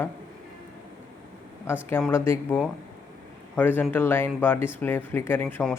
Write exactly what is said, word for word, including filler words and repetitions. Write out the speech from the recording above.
আজকে আমরা দেখব হরিজন্টাল লাইন বা ডিসপ্লে ফ্লিকারিং সমস্যা।